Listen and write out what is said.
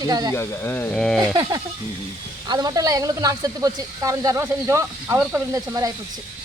அது மட்டும் இல்லை, எங்களுக்கும் நாக்கு செத்து போச்சு. காரஞ்சாரம் செஞ்சோம், அவருக்கும் விருந்து வச்ச மாதிரி ஆயிப்போச்சு.